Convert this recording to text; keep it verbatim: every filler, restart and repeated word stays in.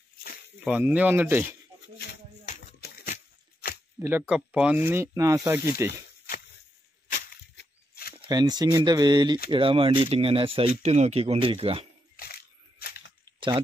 പന്നി വന്നിട്ടേ ഇതിലൊക്കെ പന്നി നാസാക്കിയിട്ടേ ഫെൻസിങ്ങിന്റെ വേലി ഇടാൻ വേണ്ടിയിട്ട് ഇങ്ങനെ സൈറ്റ് നോക്കിക്കൊണ്ടിരിക്കുക.